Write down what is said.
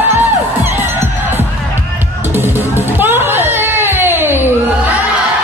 ไป